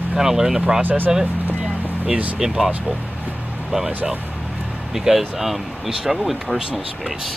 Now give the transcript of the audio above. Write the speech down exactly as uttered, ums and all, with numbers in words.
Kind of learn the process of it Yeah. is impossible by myself because um, we struggle with personal space.